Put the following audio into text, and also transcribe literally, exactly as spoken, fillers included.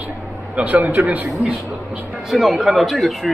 西，那相当于这边是历史的东西。现在我们看到这个区域。